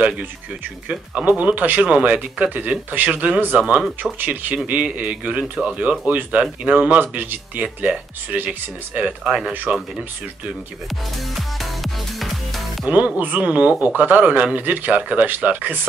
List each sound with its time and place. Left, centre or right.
0.8 s speech: right
5.4 s speech: right
11.6 s music: centre
12.8 s speech: right